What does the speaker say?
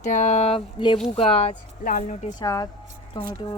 এটা লেবু গাছ, লাল নোটে শাক, টমেটো।